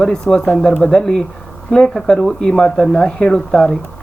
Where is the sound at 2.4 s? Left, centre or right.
Centre.